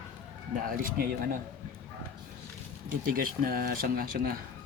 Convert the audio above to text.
Naalis niya yung ano, titigas na sanga-sanga.